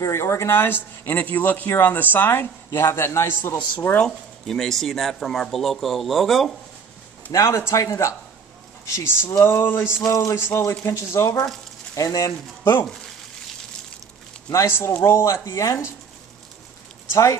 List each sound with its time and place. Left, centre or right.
0.0 s speech: left
3.3 s speech: left
4.0 s speech: centre
7.3 s speech: left
7.8 s speech: left
9.0 s speech: left
10.0 s speech: left
10.3 s speech: left
11.9 s speech: left
14.8 s speech: left
15.4 s speech: left
17.1 s speech: left